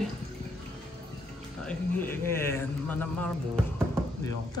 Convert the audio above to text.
A eng hi enge mana marble ni awm tak.